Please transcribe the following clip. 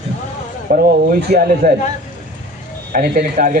परवा ओवैसी आले साहेब आणि त्यांनी टार्गेट.